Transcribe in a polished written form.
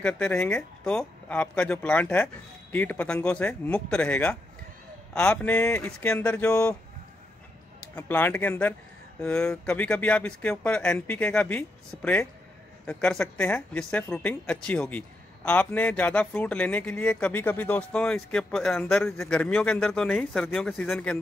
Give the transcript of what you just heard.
करते रहेंगे तो आपका जो प्लांट है कीट पतंगों से मुक्त रहेगा। आपने इसके अंदर जो प्लांट के अंदर कभी कभी आप इसके ऊपर NPK का भी स्प्रे कर सकते हैं, जिससे फ्रूटिंग अच्छी होगी। आपने ज़्यादा फ्रूट लेने के लिए कभी कभी दोस्तों इसके अंदर गर्मियों के अंदर तो नहीं, सर्दियों के सीज़न के अंदर।